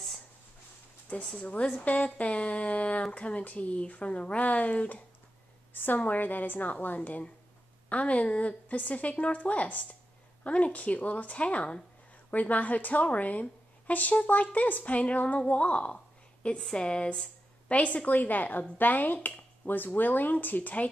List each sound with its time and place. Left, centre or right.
1.2 s speech: centre
5.7 s a woman's voice: left